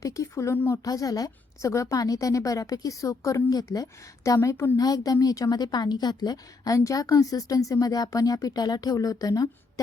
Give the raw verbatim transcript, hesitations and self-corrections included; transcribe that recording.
पैकी फुलून मोठा झाला आहे. सगळं पाणी त्याने बऱ्यापैकी सोक करून घेतलं आहे. त्यामुळे पुन्हा एकदा मी याच्यामध्ये पाणी घातलं आहे आणि ज्या कन्सिस्टन्सीमध्ये आपण या पिठाला ठेवलं होतं ना.